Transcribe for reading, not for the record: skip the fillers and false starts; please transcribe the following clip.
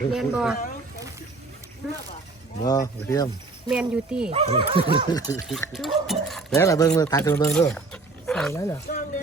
แม่นบ่ บ่กระเทียม แม่นอยู่ติ แล้วล่ะเบิ่งเบิ่งตัดขึ้นมาเบิ่งดู ใส่แล้วเหรอ